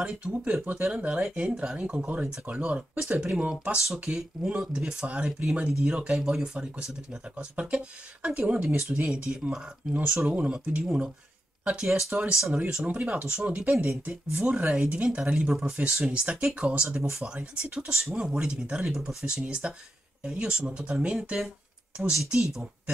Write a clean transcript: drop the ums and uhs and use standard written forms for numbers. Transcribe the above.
Tu per poter andare e entrare in concorrenza con loro. Questo è il primo passo che uno deve fare prima di dire ok, voglio fare questa determinata cosa, perché anche uno dei miei studenti, ma non solo uno, ma più di uno, ha chiesto: Alessandro, io sono un privato, sono dipendente, vorrei diventare libero professionista, che cosa devo fare? Innanzitutto, se uno vuole diventare libero professionista, io sono totalmente positivo.